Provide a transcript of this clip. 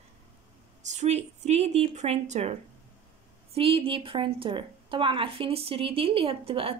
3D printer، 3D printer. طبعا عارفين ال 3D اللي هي بتبقى.